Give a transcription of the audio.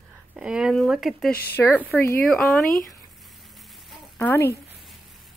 And look at this shirt for you, Ani. Ani.